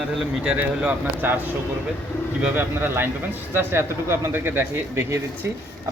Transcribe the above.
হলো মিটারে হলো আপনার চার্জ শো করবে, কিভাবে আপনারা লাইন পাবেন, জাস্ট এতটুকু আপনাদেরকে দেখিয়ে দিচ্ছি।